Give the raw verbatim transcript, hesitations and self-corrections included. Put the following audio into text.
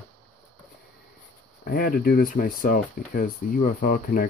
I had to do this myself because the U F L connector